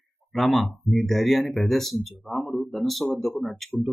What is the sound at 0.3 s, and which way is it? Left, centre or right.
A man's voice, centre.